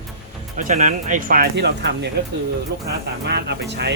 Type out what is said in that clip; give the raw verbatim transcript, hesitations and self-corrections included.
เพราะฉะนั้นไอ้ไฟล์ที่เราทำเนี่ยก็คือลูกค้าสามารถเอาไปใช้